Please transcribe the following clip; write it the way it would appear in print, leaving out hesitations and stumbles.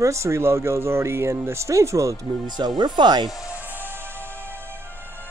Anniversary logo is already in the Strange World movie, so we're fine.